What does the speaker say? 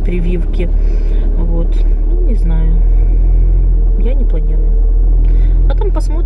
Прививки. Вот. Ну, не знаю. Я не планирую. А там посмотрим.